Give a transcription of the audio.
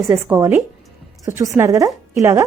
చేసేసుకోవాలి. సో చూస్తున్నారు కదా, ఇలాగా.